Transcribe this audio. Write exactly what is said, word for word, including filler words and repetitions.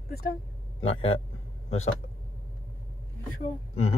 This time? Not yet. There's something. Neutral? Mm-hmm.